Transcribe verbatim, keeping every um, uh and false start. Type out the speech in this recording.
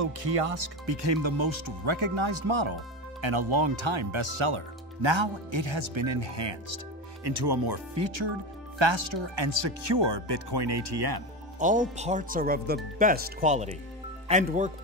Kiosk became the most recognized model and a long-time bestseller. Now it has been enhanced into a more featured, faster, and secure Bitcoin A T M. All parts are of the best quality and work.